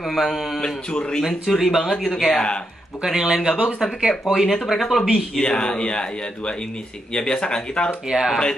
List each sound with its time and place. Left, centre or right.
0.1 s speech: centre
1.6 s speech: centre
2.2 s speech: left
3.0 s speech: centre
4.3 s speech: centre
5.4 s speech: left
8.1 s speech: centre